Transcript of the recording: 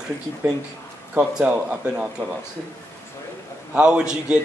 Grietjie Pink cocktail up in our clubhouse? How would you get